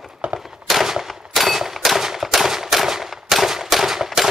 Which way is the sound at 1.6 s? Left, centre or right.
Centre.